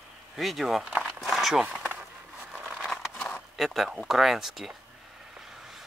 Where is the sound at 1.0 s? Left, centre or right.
Centre.